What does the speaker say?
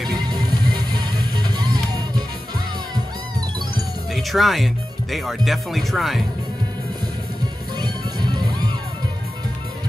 They trying. They are definitely trying.